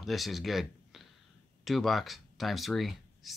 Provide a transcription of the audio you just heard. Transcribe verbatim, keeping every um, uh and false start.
This is good. Two bucks times three,